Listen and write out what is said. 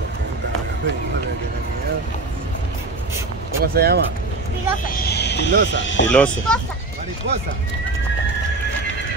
¿Cómo se llama? Pilosa. Pilosa. Pilosa. Mariposa.